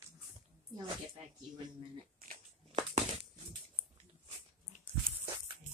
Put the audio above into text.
Yeah, I'll get back to you in a minute.